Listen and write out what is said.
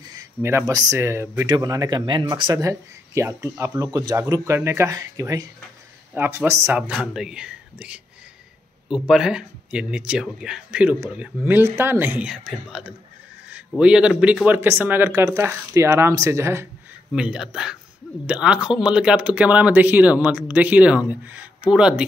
मेरा बस वीडियो बनाने का मेन मकसद है कि आप लोग को जागरूक करने का कि भाई आप बस सावधान रहिए। देखिए ऊपर है, ये नीचे हो गया, फिर ऊपर हो गया, मिलता नहीं है। फिर बाद में वही अगर ब्रिक वर्क के समय अगर करता तो ये आराम से जो है मिल जाता है। आँखों मतलब कि आप तो कैमरा में देख ही रहे हो, मतलब देख ही रहे होंगे, पूरा दिख।